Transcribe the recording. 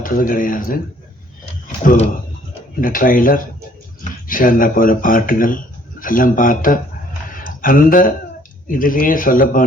பார்த்தது கிடையாது. இப்போது இந்த ட்ரைலர் சேர்ந்த போல பாட்டுகள் இதெல்லாம் பார்த்து அந்த இதுலேயே சொல்ல.